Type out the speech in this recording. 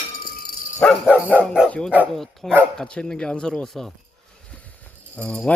항상 지 혼자 그 통에 갇혀 있는 게 안쓰러워서.